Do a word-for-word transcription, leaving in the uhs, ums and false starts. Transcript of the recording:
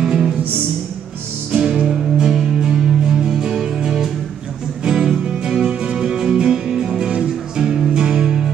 Sing.